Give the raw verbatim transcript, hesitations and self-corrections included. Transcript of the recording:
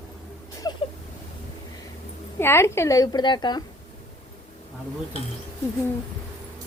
యాడికి వెళ్ళావు ఇప్పుడు దాకా? ఆడ కూర్చున్నా.